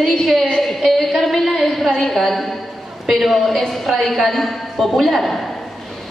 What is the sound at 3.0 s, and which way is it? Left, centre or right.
A woman's voice, centre.